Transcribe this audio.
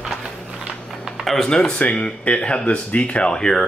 I was noticing it had this decal here.